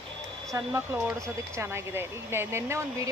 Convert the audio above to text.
ಸಣ್ಣ ಮಕ್ಕಳು ಓಡಿಸೋದಕ್ಕೆ ಚೆನ್ನಾಗಿದೆ. ಈಗ ನಿನ್ನೆ ಒಂದು ವಿಡಿಯೋ.